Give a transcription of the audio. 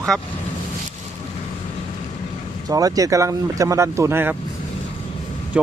ครับ207กำลังจะมาดันตูดให้ครับ